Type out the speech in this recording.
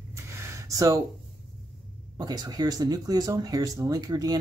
So, okay, so here's the nucleosome, here's the linker DNA.